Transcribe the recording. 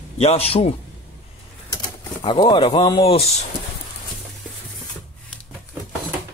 Yachu. Agora vamos.